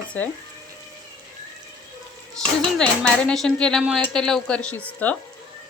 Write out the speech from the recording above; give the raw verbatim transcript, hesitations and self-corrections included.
शिजून जाईल. मॅरिनेशन केल्यामुळे ते लवकर शिजतं.